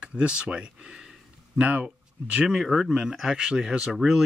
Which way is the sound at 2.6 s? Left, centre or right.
Centre.